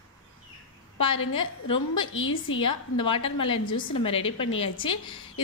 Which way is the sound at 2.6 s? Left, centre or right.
Centre.